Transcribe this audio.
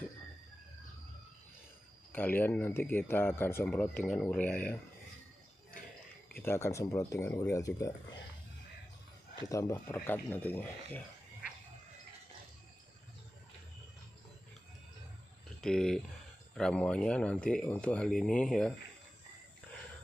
Kalian nanti kita akan semprot dengan urea ya. Kita akan semprot dengan urea juga, ditambah perekat nantinya ya. Jadi ramuannya nanti untuk hal ini ya.